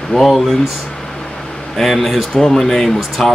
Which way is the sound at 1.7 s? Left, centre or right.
Centre.